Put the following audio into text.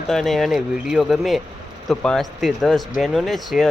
નહીં અને વીડિયો ગમે તો 5થી 10 બહેનોને શેર.